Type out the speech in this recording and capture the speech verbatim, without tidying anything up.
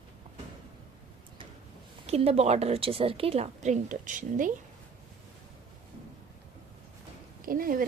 కింద బార్డర్ వచ్చేసరికి ఇలా ప్రింట్ వచ్చింది, ఓకేనా? ఎవరి.